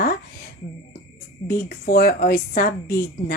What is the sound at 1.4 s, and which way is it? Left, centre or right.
A woman's voice, left.